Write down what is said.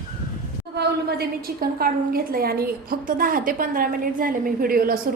बाउलमध्ये मी chicken काढून घेतलंय आणि फक्त 10 ते 15 मिनिट झाले मी व्हिडिओला सुरू.